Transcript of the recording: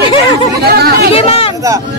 Sige, ma'am.